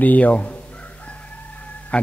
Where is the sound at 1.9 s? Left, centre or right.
Left.